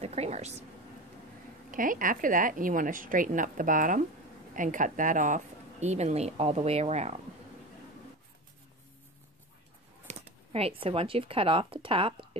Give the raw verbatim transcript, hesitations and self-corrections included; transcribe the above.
The creamers. Okay, after that, you want to straighten up the bottom and cut that off evenly all the way around. All right, so once you've cut off the top,